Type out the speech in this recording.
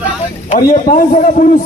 और ये 500 का पुरस्कार।